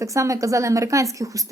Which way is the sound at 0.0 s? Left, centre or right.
Right.